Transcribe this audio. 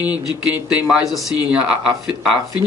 De quem tem mais assim a afinidade.